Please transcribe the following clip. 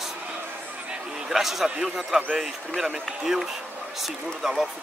E graças a Deus, né, através, primeiramente de Deus, segundo da Love.